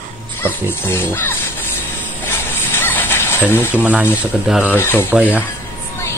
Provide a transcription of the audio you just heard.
Seperti itu. Dan ini cuma hanya sekedar coba ya.